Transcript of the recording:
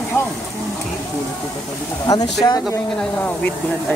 Ano siya? Yung wheat bread.